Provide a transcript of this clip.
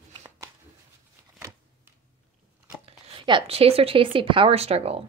Yep, chaser chasee power struggle.